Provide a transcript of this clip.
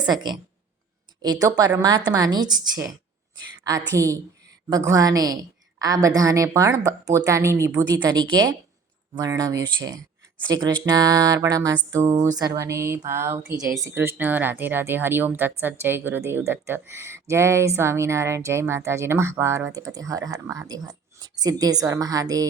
શકે? એ તો પરમાત્માની જ છે. આથી ભગવાને આ બધાને પણ પોતાની વિભૂતિ તરીકે વર્ણવ્યું છે. શ્રી કૃષ્ણાર્પણમસ્તુ. સર્વને ભાવથી જય શ્રી કૃષ્ણ. રાધે રાધે. હરિઓમ તત્સત. જય ગુરુદેવ દત્ત. જય સ્વામિનારાયણ. જય માતાજી. નમઃ પાર્વતી પતે. હર હર મહાદેવ. હર સિદ્ધેશ્વર મહાદેવ.